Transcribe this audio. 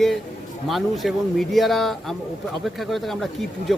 মানুষ এবং মিডিয়ারা অপেক্ষা করে থাকে আমরা কি পুজো।